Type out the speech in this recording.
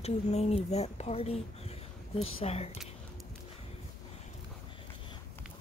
To main event party this Saturday.